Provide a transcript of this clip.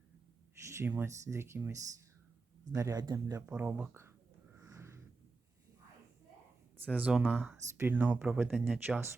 З чимось, з якимось знаряддям для поробок. Це зона спільного проведення часу.